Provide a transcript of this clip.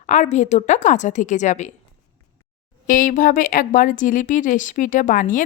আর ভেতরটা কাঁচা থেকে যাবে। এইভাবে একবার জিলিপির রেসিপিটা বানিয়ে।